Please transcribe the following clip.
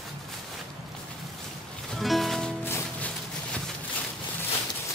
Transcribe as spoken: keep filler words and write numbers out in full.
(no speech)